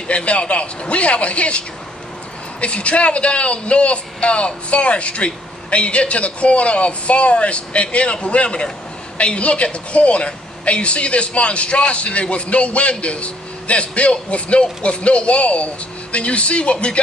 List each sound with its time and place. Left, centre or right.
0.1 s a man's voice: left
2.6 s a man's voice: left